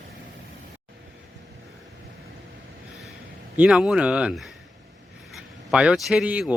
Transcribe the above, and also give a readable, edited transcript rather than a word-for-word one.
이 나무는 바이오체리이고.